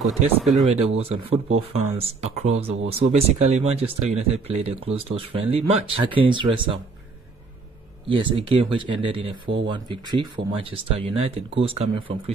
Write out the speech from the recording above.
Supporters, fellow Red Devils and football fans across the world. So basically, Manchester United played a closed-door friendly match against Wrexham. Yes, a game which ended in a 4-1 victory for Manchester United. Goals coming from